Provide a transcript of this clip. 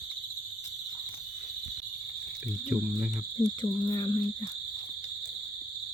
เป็นจุ่มนะครับ เป็นจุ่มงามเลยจ้ะ